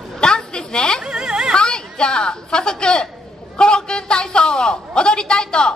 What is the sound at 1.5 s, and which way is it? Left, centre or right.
A woman's voice, centre.